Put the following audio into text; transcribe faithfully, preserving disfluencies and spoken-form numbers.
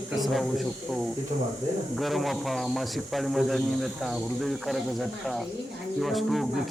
रक्तस्राव होऊ शकतो. इथं मारते ना. गरम वाफा, मासिक पाळीमध्ये अनियमितता, हृदयविकाराचा झटका किंवा स्ट्रोक देखील.